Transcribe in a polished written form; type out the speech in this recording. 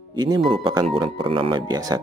Ini merupakan bulan purnama biasa.